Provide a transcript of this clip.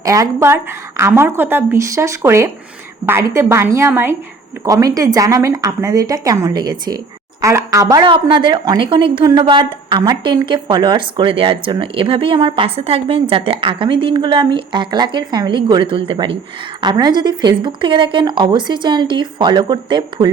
একবার আমার কথা বিশ্বাস করে বাড়িতে বানিয়ে আমায় কমেন্টে জানাবেন আপনাদের এটা কেমন লেগেছে। আর আবারও আপনাদের অনেক অনেক ধন্যবাদ আমার 10K followers করে দেওয়ার জন্য। এভাবেই আমার পাশে থাকবেন যাতে আগামী দিনগুলো আমি 1 লাখের ফ্যামিলি গড়ে তুলতে পারি। আপনারা যদি ফেসবুক থেকে দেখেন, অবশ্যই চ্যানেলটি ফলো করতে ভুলবেন।